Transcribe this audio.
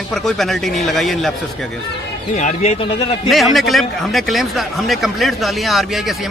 पर कोई पेनल्टी नहीं लगाई है इन लैप्सेस के अगेंस्ट। नहीं, आरबीआई तो नजर रखती है। नहीं, हमने कंप्लेंट्स डाली हैं आरबीआई के सीएम।